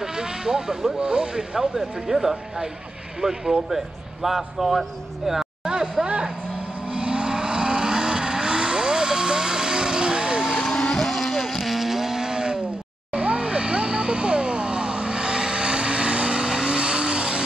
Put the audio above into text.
He's gone, but Luke Broadbent held that together. Hey, Luke Broadbent last night, you know. How's that? Well, the number 4.